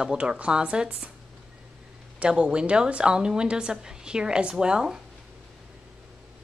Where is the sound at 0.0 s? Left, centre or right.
Centre.